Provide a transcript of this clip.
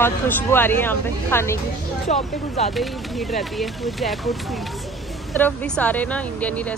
बहुत खुशबू आ रही है यहाँ पे खाने की। शॉप पे कुछ ज़्यादा ही भीड़ रहती है। वो जयपुर स्वीट्स तरफ भी सारे ना इंडियन ही।